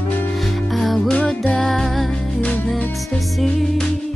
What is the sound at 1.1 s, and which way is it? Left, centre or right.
Music, left.